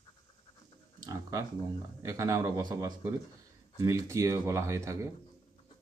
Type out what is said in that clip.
আকাশগঙ্গা, এখানে আমরা বসবাস করি, মিল্কি ওয়ে বলা হয়ে থাকে।